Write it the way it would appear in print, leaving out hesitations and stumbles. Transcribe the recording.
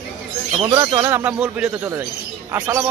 তো বন্ধুরা, চলেন আমরা মূল ভিডিওতে চলে যাই। আসসালামু।